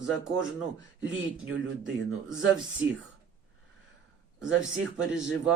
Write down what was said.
За кожну літню людину, за всіх. За всіх переживаю.